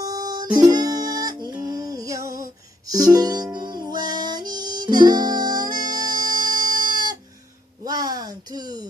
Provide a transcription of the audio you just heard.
年よ神話になれ。 One, two.